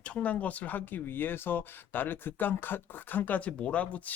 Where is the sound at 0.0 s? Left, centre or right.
Left.